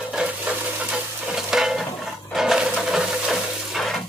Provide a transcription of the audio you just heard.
(no speech)